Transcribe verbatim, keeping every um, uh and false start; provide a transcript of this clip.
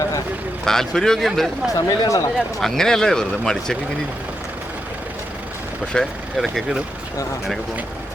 താല്പര്യമൊക്കെ ഉണ്ട്. അങ്ങനെയല്ല, വെറുതെ മടിച്ചൊക്കെ ഇങ്ങനെ ഇരിക്കും. പക്ഷേ ഇടയ്ക്കൊക്കെ ഇടും, അങ്ങനെയൊക്കെ പോകണം.